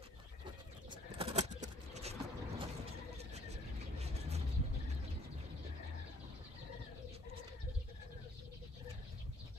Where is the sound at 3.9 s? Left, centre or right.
Centre.